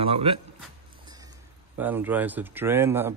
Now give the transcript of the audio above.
Out of it. Final drives have drained that.